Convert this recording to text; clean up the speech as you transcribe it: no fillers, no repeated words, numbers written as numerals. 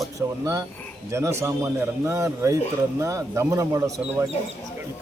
ಪಕ್ಷವನ್ನು, ಜನಸಾಮಾನ್ಯರನ್ನು, ರೈತರನ್ನು ದಮನ ಮಾಡೋ ಸಲುವಾಗಿ ಈ.